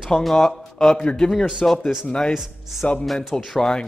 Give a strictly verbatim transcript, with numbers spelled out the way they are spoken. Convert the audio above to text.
Tongue up, up, you're giving yourself this nice submental triangle.